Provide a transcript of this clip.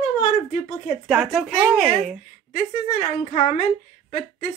A lot of duplicates. That's okay. Thing is, this isn't uncommon, but this